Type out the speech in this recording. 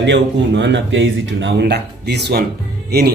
Huku unaona pia hizi tunaunda this one. Hii ni.